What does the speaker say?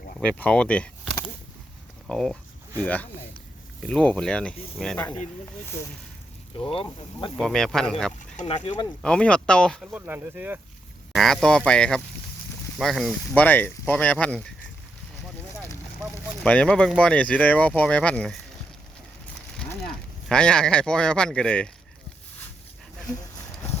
ไปเผาติ เผาเกลือ เป็นโลพุ่นแล้วนี่ แม่นี่ โจม พ่อแม่พันธุ์ครับ มันหนักอยู่ มัน เอามีหอดเตา มันบ่นั่นซื่อ หาต่อไปครับ มาหันบ่ได้พ่อแม่พันธุ์ บัดนี้มาเบิ่งบ่อนี่สิได้บ่พ่อแม่พันธุ์ หายาก หายากให้พ่อแม่พันธุ์ก็เลย